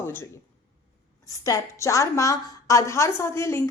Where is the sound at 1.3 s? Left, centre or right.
Left.